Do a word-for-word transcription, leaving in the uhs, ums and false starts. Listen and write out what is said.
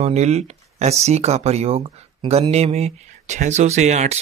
S C का प्रयोग गन्ने में छह सौ से आठ सौ।